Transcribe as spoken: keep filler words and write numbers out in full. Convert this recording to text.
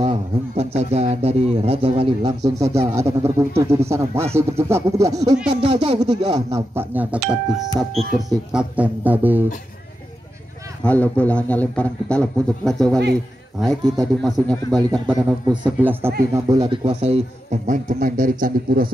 Umpan saja dari Raja Wali, langsung saja ada nomor tujuh di sana masih berjumpa, kemudian umpan jauh-jauh ketiga, ah, nampaknya dapat disapu bersih kapten tadi. Halo, bola hanya lemparan ke dalam untuk Raja Wali. Baik, kita dimasuknya kembalikan pada nomor sebelas, tapi bola dikuasai pemain-pemain dari Candipuro.